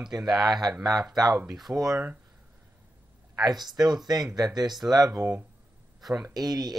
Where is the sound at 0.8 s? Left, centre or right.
Right.